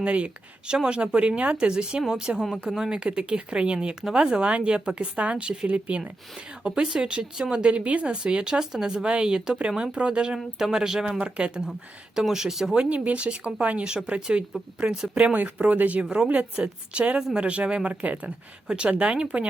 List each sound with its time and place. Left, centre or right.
0.0 s speech: right
10.3 s speech: centre
11.2 s speech: right; by 12.7 s centre
12.7 s speech: right
16.0 s speech: centre
16.3 s speech: right